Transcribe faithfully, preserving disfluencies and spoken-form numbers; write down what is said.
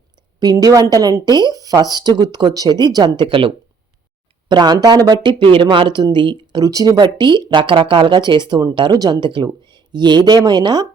పిండి వంటలంటే ఫస్ట్ గుర్తుకొచ్చేది జంతికలు. ప్రాంతాన్ని బట్టి పేరు మారుతుంది, రుచిని బట్టి రకరకాలుగా చేస్తూ ఉంటారు జంతికలు. ఏదేమైనా.